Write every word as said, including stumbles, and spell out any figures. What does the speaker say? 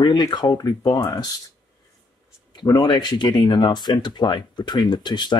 Really coldly biased, we're not actually getting enough interplay between the two states.